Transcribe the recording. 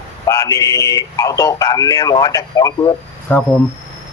บาดนี้เอาโตกันเนี่ยหมอจักสองชุด ครับผม